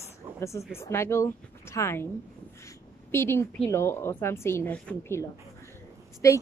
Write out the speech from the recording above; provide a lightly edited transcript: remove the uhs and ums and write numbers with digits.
This is the Snuggletime feeding pillow, or some say nursing pillow. Stay